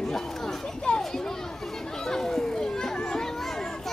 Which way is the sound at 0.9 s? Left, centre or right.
Left.